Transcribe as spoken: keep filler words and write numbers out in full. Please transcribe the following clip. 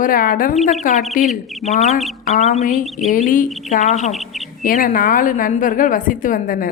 ஒரு அடர்ந்த காட்டில் மான், ஆமை, எலி, காகம் என நாலு நண்பர்கள் வசித்து வந்தனர்.